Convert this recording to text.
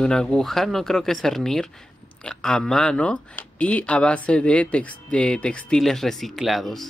Una aguja, no creo que cernir, a mano y a base de textiles reciclados.